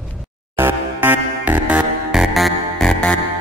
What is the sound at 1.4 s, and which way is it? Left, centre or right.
Music, right.